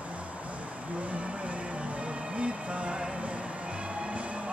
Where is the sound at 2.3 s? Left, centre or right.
Right.